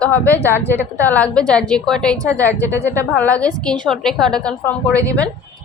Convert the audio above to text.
হবে। যার যেটা লাগবে, যার যে কয়টা ইচ্ছা, যার যেটা যেটা ভালো লাগে স্ক্রিনশট রেখে অর্ডার কনফার্ম করে দিবেন।